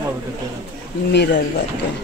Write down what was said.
Mirror work है।